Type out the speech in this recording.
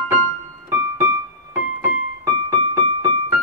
(no speech)